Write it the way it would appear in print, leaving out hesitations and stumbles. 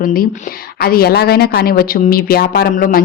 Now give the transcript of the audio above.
అది ఎలాగైనా కానివ్వచ్చు, మీ వ్యాపారంలో.